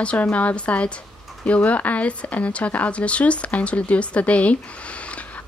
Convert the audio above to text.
Share my website, you will eyes and check out the shoes I introduced today.